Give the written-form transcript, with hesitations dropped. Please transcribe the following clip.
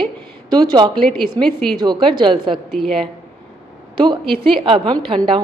तो चॉकलेट इसमें सीज होकर जल सकती है। तो इसे अब हम ठंडा।